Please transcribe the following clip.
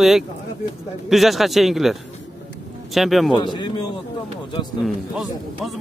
1 жашка чейинкилер чемпион болду. Эми болот да, могу жашта.